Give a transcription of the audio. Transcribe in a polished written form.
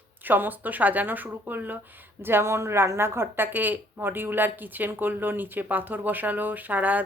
সমস্ত সাজানো শুরু করলো। যেমন রান্নাঘরটাকে মডিউলার কিচেন করলো, নিচে পাথর বসালো, সারা।